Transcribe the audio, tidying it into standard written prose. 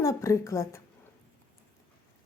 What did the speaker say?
Наприклад.